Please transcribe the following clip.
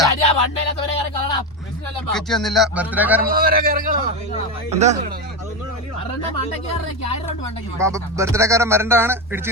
Ticket വന്നില്ല. ബർത്ത്ഡേക്കാരൻ എന്താ ബർത്ത്ഡേക്കാരൻ വരണ്ടാണ് ഇടിച്ച്.